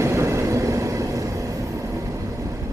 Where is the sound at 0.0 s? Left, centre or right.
Right.